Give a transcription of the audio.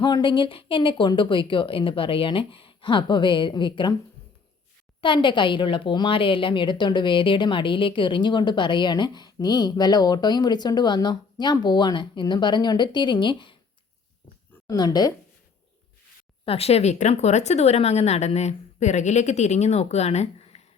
ഉണ്ടെങ്കിൽ എന്നെ കൊണ്ടുപോയിക്കോ എന്ന് പറയാണ്. അപ്പോൾ വിക്രം തന്റെ കയ്യിലുള്ള പൂമാലയെല്ലാം എടുത്തുകൊണ്ട് വേദയുടെ മടിയിലേക്ക് എറിഞ്ഞുകൊണ്ട് പറയുകയാണ്, നീ വല്ല ഓട്ടോയും വിളിച്ചുകൊണ്ട് വന്നോ, ഞാൻ പോവാണ് എന്നും പറഞ്ഞുകൊണ്ട് തിരിഞ്ഞ് ന്നുണ്ട്. പക്ഷേ വിക്രം കുറച്ച് ദൂരം അങ്ങ് നടന്ന് പിറകിലേക്ക് തിരിഞ്ഞു നോക്കുകയാണ്.